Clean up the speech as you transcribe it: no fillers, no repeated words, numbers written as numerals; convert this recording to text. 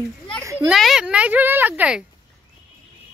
नहीं नहीं, झूले लग गए।